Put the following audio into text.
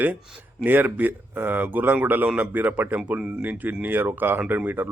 Near గుర్రంగూడలో ఉన్న Beerappa temple నుంచి near ఒక 100 మీటర్లు.